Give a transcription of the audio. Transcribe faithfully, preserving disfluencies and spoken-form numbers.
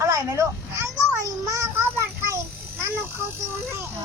อร่อยไหมลูก อร่อยมากข้าวผัดไข่นั่นเขาซื้อให้